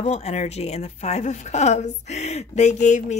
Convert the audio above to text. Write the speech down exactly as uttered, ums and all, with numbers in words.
Energy and the Five of Cups. They gave me.